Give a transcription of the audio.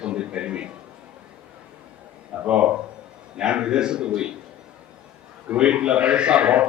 കരിമീൻ. അപ്പോ ഞാൻ വിദേശത്ത് പോയി, കുവൈറ്റിലെ 5 സ്റ്റാർ.